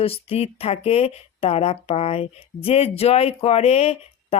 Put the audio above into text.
স্থির থাকে তারা পায়। যে জয় করে।